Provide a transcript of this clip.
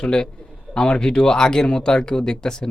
আসলে আমার ভিডিও আগের মতো আর কেউ দেখতেছে।